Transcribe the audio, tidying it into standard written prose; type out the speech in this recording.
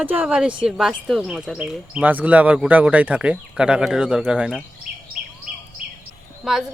মজা, আবার এসে বাঁচতেও মজা লাগে। মাছগুলো আবার গোটা গোটাই থাকে, কাটাকাটিরও দরকার হয় না। মাছ।